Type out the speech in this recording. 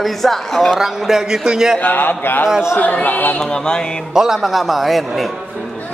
Bisa orang udah gitunya. Kagak. Lama nggak main. Oh, lama nggak main nih.